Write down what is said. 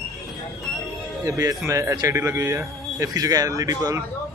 ये भी इसमें HID लगी हुई है, इसकी जगह LED bulb.